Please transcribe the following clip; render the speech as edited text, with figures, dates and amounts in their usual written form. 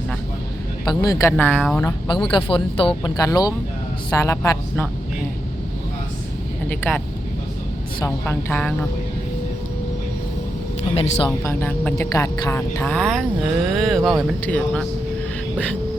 นะ บางมื้อก็หนาวเนาะ บางมื้อก็ฝนตก มันก็ลม สารพัดเนาะ บรรยากาศสองฝั่งทางเนาะ บ่แม่นสองฝั่งทาง บรรยากาศข้างทาง เว้าให้มันถูกเนาะ เบิ่ง